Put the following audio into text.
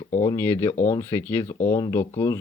17, 18, 19.